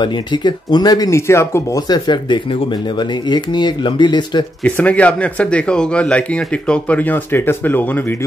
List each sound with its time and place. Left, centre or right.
0.0 s speech: left
1.1 s speech: left
1.9 s speech: left
4.6 s speech: centre